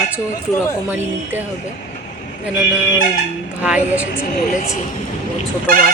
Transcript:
মাছও একটু রকমারি নিতে হবে, কেননা ওই ভাই এসেছে বলেছি, ও ছোটো মাছ।